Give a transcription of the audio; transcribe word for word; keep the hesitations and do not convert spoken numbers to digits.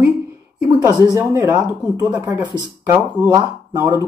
e muitas vezes é onerado com toda a carga fiscal lá na hora do